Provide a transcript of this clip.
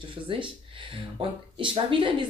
Für sich. Und ich war wieder in diesem